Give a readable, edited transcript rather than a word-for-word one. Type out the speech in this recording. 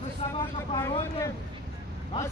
Собака породы.